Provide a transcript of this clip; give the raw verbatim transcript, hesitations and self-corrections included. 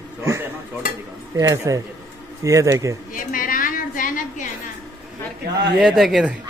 छोड़ देना, छोड़ के दिखाओ। ऐसे ये देखे। ये मेहरान और जैनब के है ना। ये देखे।